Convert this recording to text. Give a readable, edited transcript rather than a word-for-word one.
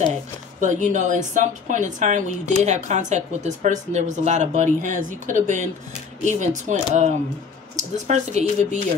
But, you know, in some point in time when you did have contact with this person, there was a lot of butting heads. You could have been even twin. This person could even be your